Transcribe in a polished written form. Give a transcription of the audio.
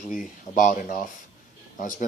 Usually about enough. Now it's been